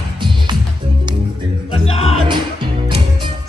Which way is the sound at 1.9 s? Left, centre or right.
Left.